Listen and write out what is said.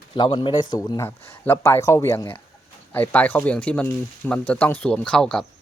แล้วมันไม่ได้ศูนย์นะครับ แล้วปลายข้อเหวี่ยงเนี่ย ไอ้ปลายข้อเหวี่ยงที่มันจะต้องสวมเข้ากับ